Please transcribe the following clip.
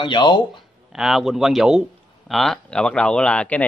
Quang Vũ. Quỳnh Quang Vũ. Đó, rồi bắt đầu là cái này.